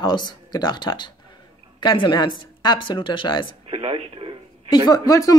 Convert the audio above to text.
Ausgedacht hat. Ganz im Ernst, absoluter Scheiß. Vielleicht. Ich wollte es nur